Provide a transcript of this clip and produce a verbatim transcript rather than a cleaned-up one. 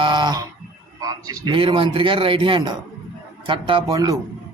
మీరు మంత్రి గారు రైట్ హ్యాండ్ కట్టా పండు.